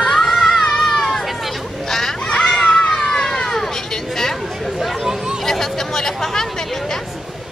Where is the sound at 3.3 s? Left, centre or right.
Left.